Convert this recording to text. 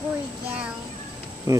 Going down.